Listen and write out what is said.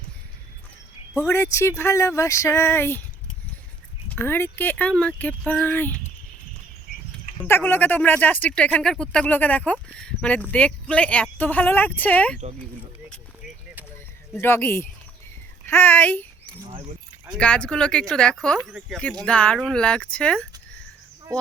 পড়েছি ভালোবাসায়, আর কে আমাকে পায়। কুত্তাগুলোকে তোমরা জাস্ট একটু এখানকার কুত্তাগুলোকে দেখো, মানে দেখলে এত ভালো লাগছে। Doggy, high. গাছগুলোকে একটু দেখো, কি দারুণ লাগছে।